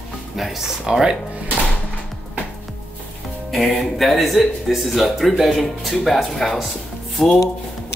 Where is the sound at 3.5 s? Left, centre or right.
Centre.